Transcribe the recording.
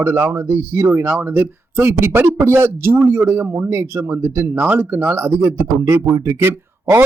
ஆனது, ஹீரோயின் ஆனது. ஸோ இப்படி படிப்படியா ஜூலியோடைய முன்னேற்றம் வந்துட்டு நாளுக்கு நாள் அதிகரித்து கொண்டே போயிட்டு இருக்கு.